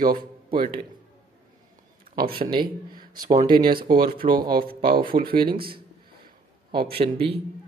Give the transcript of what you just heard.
Of poetry? Option A, spontaneous overflow of powerful feelings. Option B,